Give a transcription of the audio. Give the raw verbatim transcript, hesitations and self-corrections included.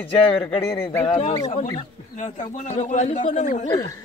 چای ورکړي نه دغه.